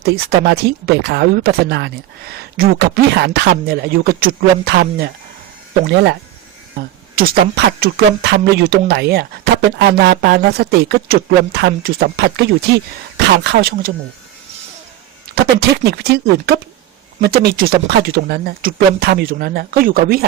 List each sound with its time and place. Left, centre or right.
0.0 s speech: right
7.2 s speech: right
15.4 s speech: right